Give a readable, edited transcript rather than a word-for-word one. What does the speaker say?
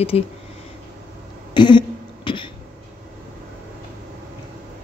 थी।